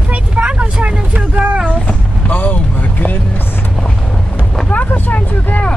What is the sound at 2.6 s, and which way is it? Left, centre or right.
Speech, left.